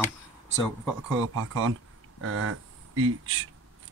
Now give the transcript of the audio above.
So we've got the coil pack on. Each